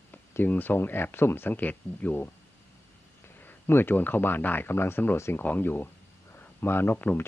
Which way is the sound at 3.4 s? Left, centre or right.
Left.